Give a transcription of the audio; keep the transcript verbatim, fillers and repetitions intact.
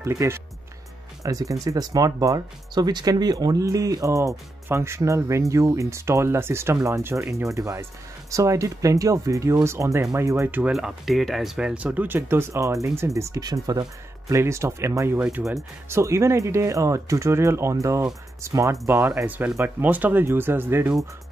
Application. As you can see, the smart bar, so which can be only uh, functional when you install the system launcher in your device. So I did plenty of videos on the M I U I twelve update as well, so do check those uh, links in description for the playlist of M I U I twelve. So even I did a uh, tutorial on the smart bar as well, but most of the users, they do